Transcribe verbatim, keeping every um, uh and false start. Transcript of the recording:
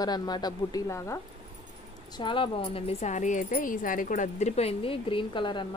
అనమాట, బుటీ లాగా చాలా బాగుందండి శారీ అయితే. ఈ శారీ కూడా అద్దరిపోయింది, గ్రీన్ కలర్ అనమాట.